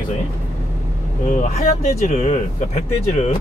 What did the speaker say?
그 하얀 대지를, 그러니까 백대지를.